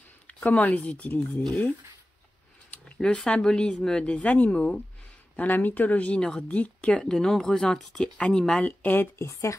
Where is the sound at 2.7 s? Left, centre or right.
Centre.